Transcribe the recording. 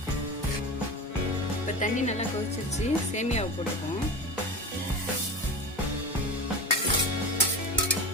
இப்போ தண்ணி நல்லா கொதிச்சிருச்சு. சேமியாவை போட்டுப்போம்.